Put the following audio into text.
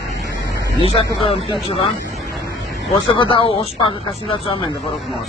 Nici dacă vă împing ceva? O să vă dau o șpagă ca să-mi dați o amendă, vă rog frumos.